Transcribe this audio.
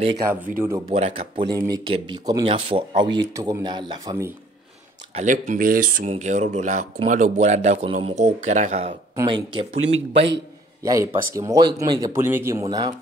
Ale ka vidéo dɔ bɔra ka polémique kɛ bi, komi n y'a fɔ aw ye cogo min na, la famille. Ale tun bɛ sumunkɛyɔrɔ dɔ la, kuma dɔ bɔra da kɔnɔ, mɔgɔw kɛra ka kuma in kɛ polémique ba ye. Y'a ye, parce que mɔgɔw ye kuma in kɛ polémique ye mun na?